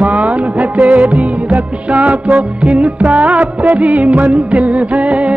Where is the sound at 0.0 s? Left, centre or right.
Right.